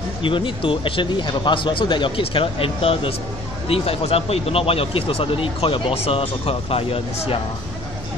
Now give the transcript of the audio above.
You will need to actually have a password so that your kids cannot enter the things like, for example, you do not want your kids to suddenly call your bosses or call your clients. Yeah.